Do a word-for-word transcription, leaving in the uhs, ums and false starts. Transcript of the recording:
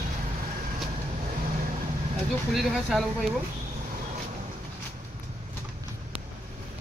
এযোৰ খুলি দেখাই চাই ল'ব পাৰিব।